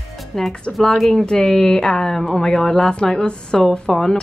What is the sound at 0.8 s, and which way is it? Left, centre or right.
Speech, centre.